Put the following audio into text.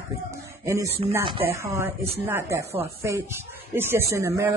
And it's not that hard. It's not that far-fetched. It's just in America.